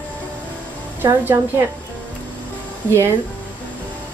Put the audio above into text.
加入姜片、盐。